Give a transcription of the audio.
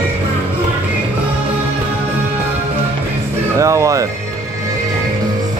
Jawohl.